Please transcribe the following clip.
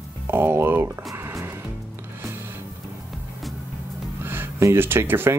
All over. Then you just take your finger.